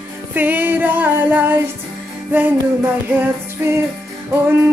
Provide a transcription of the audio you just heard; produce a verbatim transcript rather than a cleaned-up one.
Federleicht, wenn du mein Herz spielst und